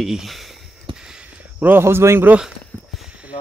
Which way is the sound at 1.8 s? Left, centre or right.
Right.